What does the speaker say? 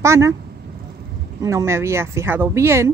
Campana. No me había fijado bien.